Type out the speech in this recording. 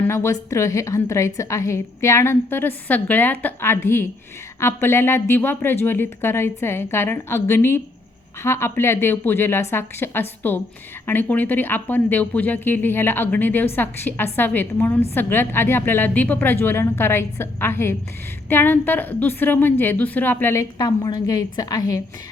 वस्त्र हे अंथरायचं आहे. त्यानंतर सगळ्यात आधी आपल्याला दिवा प्रज्वलित करायचा आहे, कारण अग्नी हा आपल्या देवपूजेला साक्ष असतो आणि कोणीतरी आपण देवपूजा केली ह्याला अग्निदेव साक्षी असावेत, म्हणून सगळ्यात आधी आपल्याला दीप प्रज्वलन करायचं आहे. त्यानंतर दुसरं म्हणजे आपल्याला एक ताम्हण घ्यायचं आहे.